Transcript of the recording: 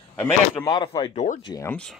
I may have to modify door jambs.